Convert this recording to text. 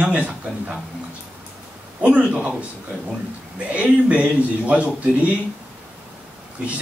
사건이다 그런 거죠. 오늘도 하고 있을 거예요. 오늘도 매일매일 이제 유가족들이 그